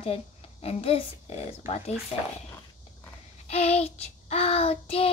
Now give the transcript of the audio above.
And this is what they said. H-O-T.